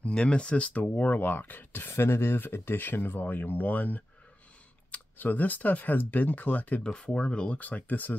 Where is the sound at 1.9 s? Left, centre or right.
Left.